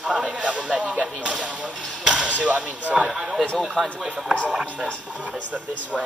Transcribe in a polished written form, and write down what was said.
Panic that will let you get these again. You see what I mean? So like, there's all kinds of different wrist locks. There's that this way.